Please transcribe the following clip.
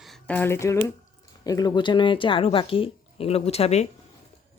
তাহলে চলুন, এগুলো গোছানো হয়েছে, আরও বাকি, এগুলো গুছাবে।